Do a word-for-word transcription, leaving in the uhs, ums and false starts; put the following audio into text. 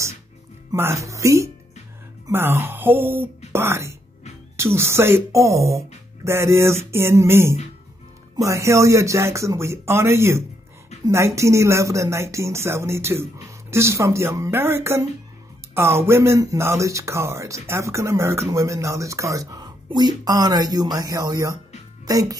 My feet, my whole body, to say all that is in me. Mahalia Jackson, we honor you. nineteen eleven and nineteen seventy-two. This is from the American uh, Women Knowledge Cards, African American Women Knowledge Cards. We honor you, Mahalia. Thank you.